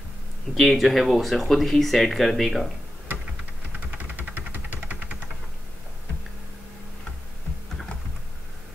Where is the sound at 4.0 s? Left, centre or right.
Right.